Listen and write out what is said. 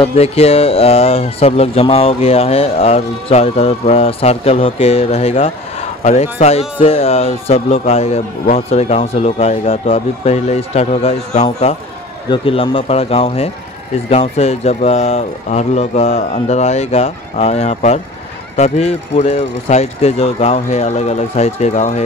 अब देखिए सब लोग जमा हो गया है और चारों तरफ सर्कल होके रहेगा और एक साइड से सब लोग आएगा, बहुत सारे गांव से लोग आएगा। तो अभी पहले स्टार्ट होगा इस गांव का, जो कि लंबापाड़ा गांव है। इस गांव से जब हर लोग अंदर आएगा यहाँ पर, तभी पूरे साइड के जो गांव है, अलग अलग साइड के गांव है।